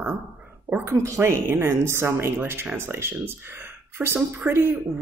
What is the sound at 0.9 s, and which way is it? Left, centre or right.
Speech, right.